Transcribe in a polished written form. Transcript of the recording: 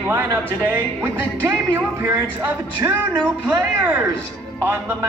Lineup today with the debut appearance of two new players on the